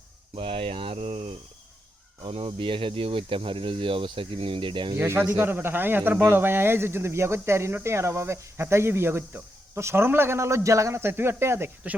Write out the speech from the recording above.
ভাই, আর অন বিয়ে শাদিও করতাম হারিল, যে অবস্থা কিমনি দিয়ে ড্যামেজ। বিয়ে শাদি করে বেটা, আমি হাতার বড় ভাই, এই যে বিয়া করতে পারি না টেয়ার অভাবে, হাতাই গিয়ে বিয়া করতো। তো শরম লাগে না, লজ্জা লাগে না? চাই তুই একটা দেখ তো।